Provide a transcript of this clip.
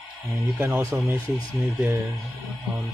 And you can also message me there on.